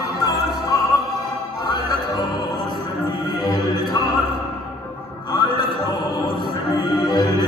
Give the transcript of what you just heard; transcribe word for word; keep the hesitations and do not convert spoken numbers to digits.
Alla croce militar, alla croce.